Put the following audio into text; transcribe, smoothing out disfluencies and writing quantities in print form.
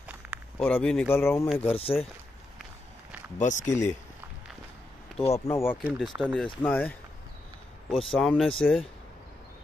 और अभी निकल रहा हूँ मैं घर से बस के लिए। तो अपना वॉकिंग डिस्टेंस इतना है, वो सामने से।